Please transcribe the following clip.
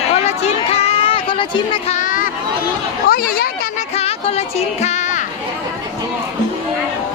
คนละชิ้นค่ะ คนละชิ้นนะคะ โอ้ยอย่าแย่งกันนะคะ คนละชิ้นค่ะ